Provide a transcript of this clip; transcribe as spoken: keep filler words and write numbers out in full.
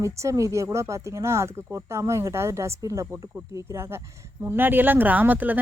மிச்சம் மீதியை கூட பார்த்திங்கன்னா அதுக்கு கொட்டாமல் எங்கிட்டாவது டஸ்ட்பினில் போட்டு கொட்டி வைக்கிறாங்க. முன்னாடியெல்லாம் கிராமத்தில் தான்.